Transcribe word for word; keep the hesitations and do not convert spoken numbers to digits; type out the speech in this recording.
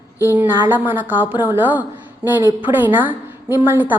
ఇన్నాళ్ళ మన కాపురంలో నేను ఎప్పుడైనా మిమ్మల్ని.